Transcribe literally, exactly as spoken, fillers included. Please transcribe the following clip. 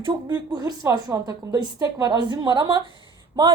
Çok büyük bir hırs var şu an takımda. İstek var, azim var ama